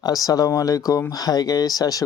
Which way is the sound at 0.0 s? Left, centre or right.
Left.